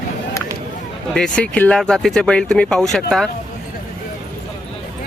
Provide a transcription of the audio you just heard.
देशी खिल्लार जातीचे बैल तुम्ही पाहू शकता.